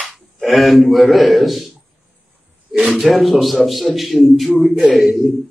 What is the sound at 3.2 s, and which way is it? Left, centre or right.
A man's voice, centre.